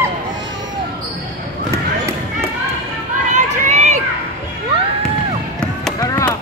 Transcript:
Cut her off.